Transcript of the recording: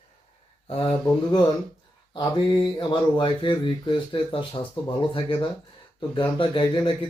বন্ধুগণ, আমি আমার ওয়াইফের রিকোয়েস্টে, তার স্বাস্থ্য ভালো থাকে না, তো গানটা গাইলে নাকি।